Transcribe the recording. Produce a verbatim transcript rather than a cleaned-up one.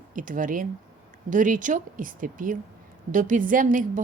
і тварин, до річок і степів, до підземних.